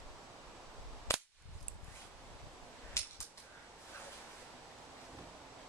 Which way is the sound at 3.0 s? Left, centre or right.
Left.